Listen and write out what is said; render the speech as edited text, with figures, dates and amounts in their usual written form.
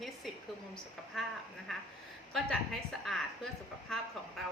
ที่ 10 คือมุมสุขภาพนะคะ ก็จัดให้สะอาดเพื่อสุขภาพของเรา